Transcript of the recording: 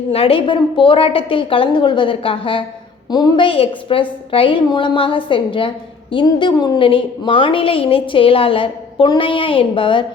நடைபெறும் போராட்டத்தில் கலந்து கொள்வதற்காக மும்பை எக்ஸ்பிரஸ் ரயில் மூலமாக சென்ற இந்து முன்னணி மாநில இணைச் செயலாளர் பொன்னையா என்பவர்.